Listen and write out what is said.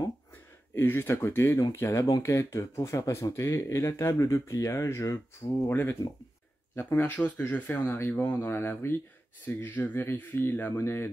Et juste à côté, donc il y a la banquette pour faire patienter et la table de pliage pour les vêtements. La première chose que je fais en arrivant dans la laverie, c'est que je vérifie la monnaie.